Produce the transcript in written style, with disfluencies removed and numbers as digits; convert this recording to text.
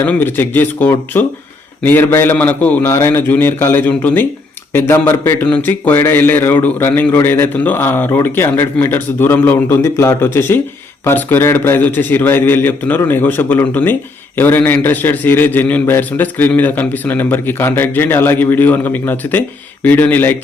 మీరు చెక్ చేసుకోవచ్చు. నియర్ బైలో మనకు నారాయణ జూనియర్ కాలేజ్ ఉంటుంది. పెద్దంబర్పేట నుంచి కోహెడ వెళ్ళే road, running road ఏదైతే ఉందో ఆ రోడ్కి 100 మీటర్స్ దూరంలో ఉంటుంది ప్లాట్ వచ్చేసి. Per square yard price వచ్చేసి 25,000 చెప్తున్నారు, నెగోషియబుల్ ఉంటుంది. ఎవరైనా interested, serious, genuine buyers ఉంటే స్క్రీన్ మీద కనిపిస్తున్న నెంబర్కి కాంటాక్ట్ చేయండి. అలాగే వీడియో కనుక మీకు నచ్చితే వీడియోని లైక్.